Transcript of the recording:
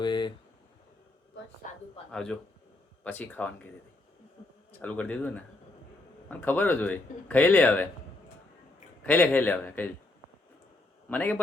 હવે પણ સાદું પાન. આવજો, પછી ખાવાનું કહી દીધી, ચાલુ કરી દીધું ને, મને ખબર જ હોય. ખાઈ લે હવે, ખાઈ લે, ખાઈ લે હવે, ખાઈ લે. મને કે.